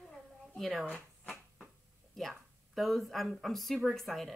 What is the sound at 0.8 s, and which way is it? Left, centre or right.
Speech, left.